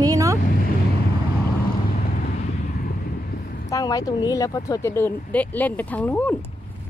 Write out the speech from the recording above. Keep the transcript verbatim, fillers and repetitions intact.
นี้เนาะ ตั้งไว้ตรงนี้แล้วป้าทัวจะเดินเล่นไปทางนู้น